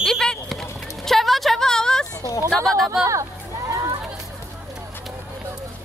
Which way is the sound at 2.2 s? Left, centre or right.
Right.